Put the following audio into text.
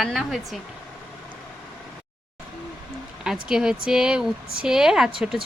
রান্না হয়েছে আজকে? হয়েছে উচ্ছে আর ছোট।